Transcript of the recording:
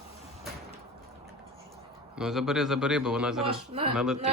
Ну забери, забери, бо вона зараз Маш, на, налетить.